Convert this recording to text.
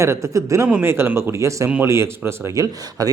நேரத்துக்கு தினமுமே கிளம்பக்கூடிய செம்மொழி எக்ஸ்பிரஸ் ரயில். அதே